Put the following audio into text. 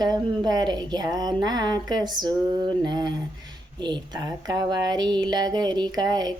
कंबर घ्या ना कसून, येता का वारीला घरी काय.